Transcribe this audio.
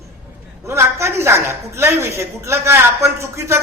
म्हणून हक्कानी सांगा, कुठलाही विषय, कुठला काय आपण चुकीचा.